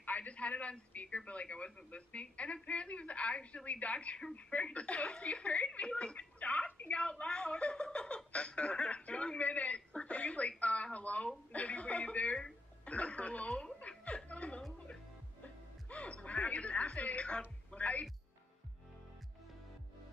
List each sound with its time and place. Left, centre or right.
0.0 s a man's voice: left
13.7 s chuckle: left
15.4 s music: left
17.7 s a man's voice: left